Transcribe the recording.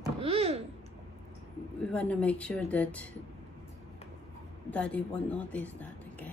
We want to make sure that Daddy won't notice that, okay?